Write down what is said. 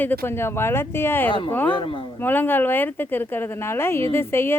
இது கொஞ்சம் வளர்த்தியாக இருக்கும், முழங்கால் உயரத்துக்கு இருக்கிறதுனால இது செய்ய.